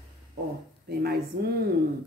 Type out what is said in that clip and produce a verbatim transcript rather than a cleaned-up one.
Ó, vem mais um.